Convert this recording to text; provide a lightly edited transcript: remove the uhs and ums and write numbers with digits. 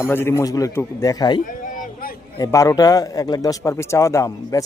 আমরা যদি মোষগুলো একটু দেখাই, এই 12টা 1,10,000 পার পিস চাওয়া দাম। বেচা।